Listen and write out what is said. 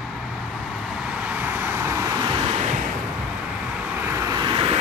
(no speech)